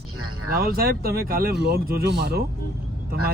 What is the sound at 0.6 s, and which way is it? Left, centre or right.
Speech, right.